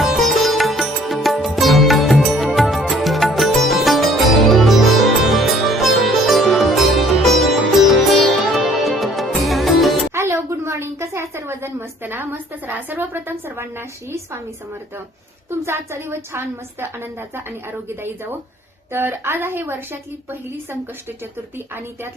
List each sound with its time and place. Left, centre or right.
0.0 s music: centre
0.3 s sitar: centre
1.5 s music: centre
10.2 s a sound: right
15.4 s a woman's voice: right